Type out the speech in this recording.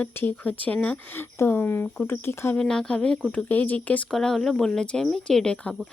ঠিক হচ্ছে না। তো কুটু কী খাবে না খাবে কুটুকেই জিজ্ঞেস করা হলো, বললো যে আমি চিড়ে খাবো।